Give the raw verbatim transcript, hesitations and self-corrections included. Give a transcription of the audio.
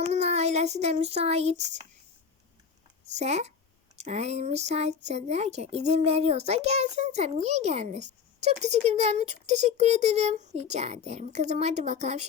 Onun ailesi de müsaitse, yani müsaitse derken izin veriyorsa gelsin tabii. Niye gelmesin? Çok teşekkür ederim. Çok teşekkür ederim. Rica ederim. Kızım hadi bakalım.